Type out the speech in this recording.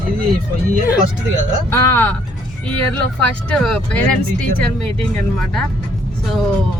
ఇది ఈ year first కదా? ఈ ఇయర్లో first parents teacher meeting అనమాట. సో.